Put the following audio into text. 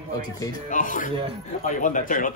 OTK. Oh. Yeah. Oh, you won that turn. What